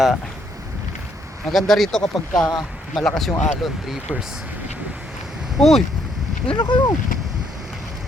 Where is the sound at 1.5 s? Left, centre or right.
Centre.